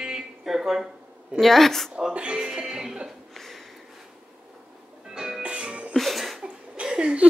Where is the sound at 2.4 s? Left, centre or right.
Centre.